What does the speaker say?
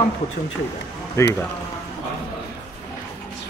포청천이다. 여기가.